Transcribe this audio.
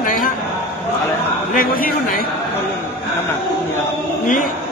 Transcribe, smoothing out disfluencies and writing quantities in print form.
ไหนฮะ อะไรครับ เล็งไว้ที่รุ่นไหน ก็เรื่องน้ำหนักนี้ครับ นี้